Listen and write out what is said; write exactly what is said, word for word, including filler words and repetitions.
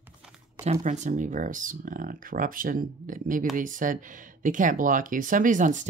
Temperance in reverse. Uh, corruption. Maybe they said they can't block you. Somebody's unstable.